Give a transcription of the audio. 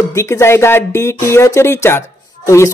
दिख जाएगा DTH recharge. तो इस